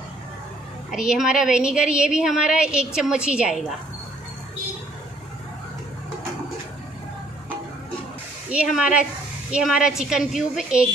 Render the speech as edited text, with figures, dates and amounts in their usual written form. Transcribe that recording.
और ये हमारा विनेगर, ये भी हमारा 1 चम्मच ही जाएगा। ये हमारा चिकन क्यूब 1।